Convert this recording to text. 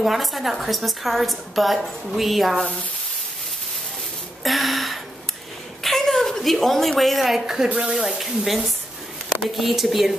Want to send out Christmas cards, but we kind of the only way that I could really like convince Mickey to be